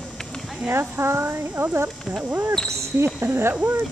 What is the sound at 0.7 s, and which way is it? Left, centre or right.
Speech, right.